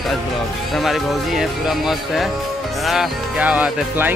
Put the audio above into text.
Blog. हमारी भौजी है, पूरा मस्त है। क्या बात है, फ्लाइंग।